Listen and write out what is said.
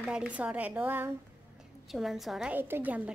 Dari sore doang. Cuman sore itu jam.